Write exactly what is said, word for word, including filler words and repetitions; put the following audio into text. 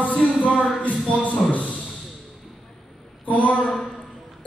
Silver sponsors. Core.